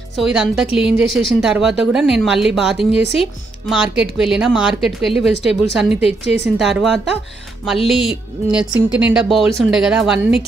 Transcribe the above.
So ఇదంతా clean చేసేసిన తర్వాత కూడా నేను మళ్ళీ బాతింగ్ చేసి మార్కెట్కి వెళ్ళిన. మార్కెట్కి వెళ్ళి వెజిటేబుల్స్ అన్నీ తెచ్చేసిన తర్వాత మళ్ళీ సింక్ నిండా బౌల్స్ ఉండే కదా, అవన్నీ.